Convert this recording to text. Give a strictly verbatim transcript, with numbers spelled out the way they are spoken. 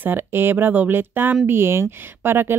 Hebra doble también para que